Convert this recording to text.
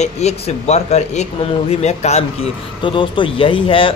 एक से बढ़कर एक मूवी में काम किए। तो दोस्तों यही है।